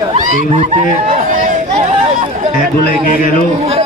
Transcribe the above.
এই মুহূর্তে এক গোলে এগিয়ে গেল।